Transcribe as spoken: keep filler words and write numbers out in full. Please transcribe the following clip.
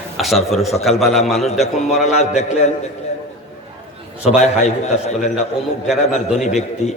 আসার পরে সকালবেলা মানুষ যখন মরা লাশ দেখলেন, সবাই হাই হুতাশ করলেন না, অমুক গ্রামের ধনী ব্যক্তি।